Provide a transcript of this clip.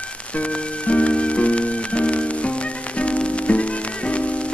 (no speech)